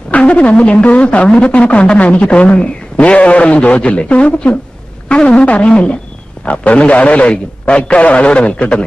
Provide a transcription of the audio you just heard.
അവര് തമ്മിൽ എന്തോ സൗന്ദര്യപ്പണക്കം ഉണ്ടെന്നാ എനിക്ക് തോന്നുന്നു. നീ അവളോടൊന്നും ചോദിച്ചില്ലേ? ചോദിച്ചു, അവളൊന്നും പറയുന്നില്ല. അപ്പോഴൊന്നും കാണുകയില്ലായിരിക്കും. തൽക്കാലം അവളോട് നിൽക്കട്ടെ.